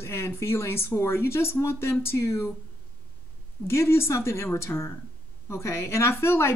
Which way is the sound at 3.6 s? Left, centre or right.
Left.